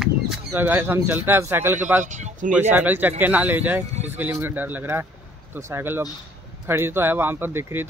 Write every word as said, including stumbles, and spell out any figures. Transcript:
तो गाइस हम चलते हैं अब साइकिल के पास, कोई साइकिल चक के ना ले जाए, इसके लिए मुझे डर लग रहा है। तो साइकिल अब खड़ी तो है वहाँ पर, दिख रही।